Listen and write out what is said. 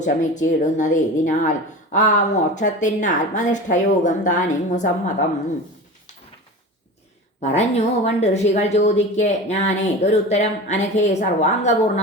ശമിച്ചിടുന്നതേതിനാൽ ആ മോക്ഷത്തിന് ആത്മനിഷ്ഠയോഗം താനെങ്ങു സമ്മതം. പറഞ്ഞു പണ്ട് ഋഷികൾ ചോദിക്കെ ഞാനേതൊരുത്തരം അനഘേ സർവാംഗപൂർണ്ണ.